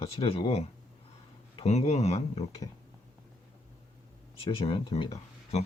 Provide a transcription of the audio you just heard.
다 칠해주고 동공만 이렇게 칠해주면 됩니다.